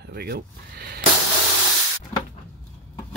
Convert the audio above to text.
There we go.